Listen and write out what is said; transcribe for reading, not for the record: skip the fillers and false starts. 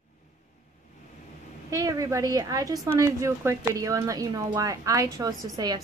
Hey everybody, I just wanted to do a quick video and let you know why I chose to say yes.